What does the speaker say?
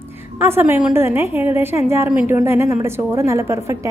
ആ സമയം കൊണ്ട് തന്നെ ഏകദേശം 5-6 മിനിറ്റ് കൊണ്ട് തന്നെ നമ്മുടെ ചോറ് നല്ല പെർഫെക്റ്റ്.